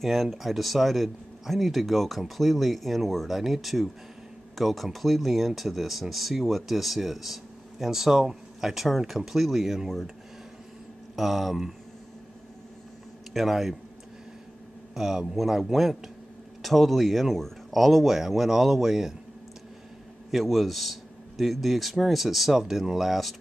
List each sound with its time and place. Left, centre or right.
0.0 s speech: centre
11.1 s speech: centre
13.3 s speech: centre
15.0 s speech: centre
20.2 s speech: centre